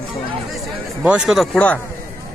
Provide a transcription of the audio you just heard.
বয়স কত? কুড়া?